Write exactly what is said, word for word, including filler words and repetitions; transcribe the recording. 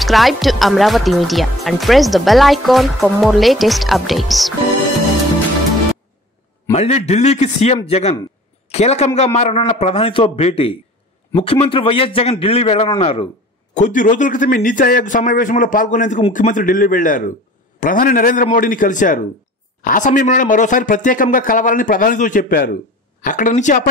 Subscribe to Amravati Media and press the bell icon for more latest updates. మళ్లీ ఢిల్లీకి CM Jagan, కీలకంగా మారనున్న ప్రధానితో భేటీ. ముఖ్యమంత్రి YS Jagan Delhi వెళ్లనున్నారు. కొద్ది రోజుల క్రితమే నీతి ఆయోగ్ సమావేశంలో పాల్గొనేందుకు ముఖ్యమంత్రి ఢిల్లీ వెళ్లారు. ప్రధాని నరేంద్ర మోడీని కలిశారు. ఆ సమయంలోనే మరోసారి ప్రత్యేకంగా కలవాలని ప్రధానితో చెప్పారు. అక్కడ నుంచి.